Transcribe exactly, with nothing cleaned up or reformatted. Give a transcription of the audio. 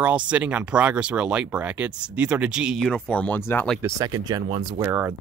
All sitting on Progress Rail light brackets. These are the G E uniform ones, not like the second gen ones where